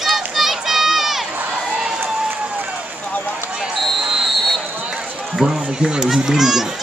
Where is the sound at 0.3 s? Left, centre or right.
Centre.